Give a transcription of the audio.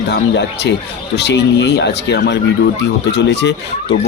ধাম যাচ্ছে, তো সেই নিয়েই আজকে আমার ভিডিওটি হতে চলেছে। তো।